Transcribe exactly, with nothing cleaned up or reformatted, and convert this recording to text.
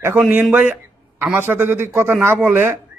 এখন নিয়ন ভাই আমার সাথে যদি কথা না বলে।